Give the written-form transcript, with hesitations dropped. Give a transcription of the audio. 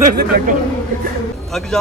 थक।